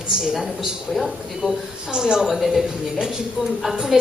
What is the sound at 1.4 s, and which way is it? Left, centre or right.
Speech, right.